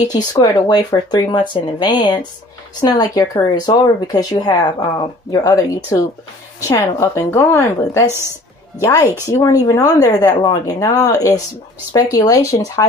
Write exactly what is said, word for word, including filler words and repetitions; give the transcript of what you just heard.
Get you squared away for three months in advance. It's not like your career is over because you have um, your other YouTube channel up and going, but that's yikes. You weren't even on there that long, and now it's speculations.